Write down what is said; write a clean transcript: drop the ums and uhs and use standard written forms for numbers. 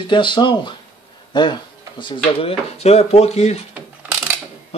Tensão, né? Você quiser ver, você vai pôr aqui.